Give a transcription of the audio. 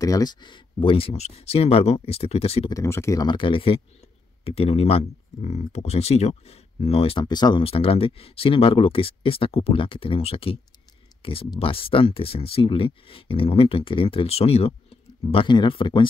Materiales buenísimos. Sin embargo, este tweetercito que tenemos aquí de la marca LG, que tiene un imán un poco sencillo, no es tan pesado, no es tan grande. Sin embargo, lo que es esta cúpula que tenemos aquí, que es bastante sensible, en el momento en que le entre el sonido, va a generar frecuencia.